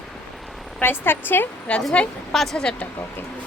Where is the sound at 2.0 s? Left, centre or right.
Left.